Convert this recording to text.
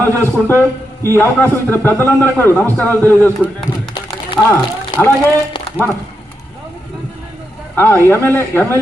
చేసుకుంటూ ఈ అవకాశం ఇచ్చిన పెద్దలందరికీ నమస్కారాలు తెలియజేసుకుంటూ, అలాగే మన ఎమ్మెల్యే.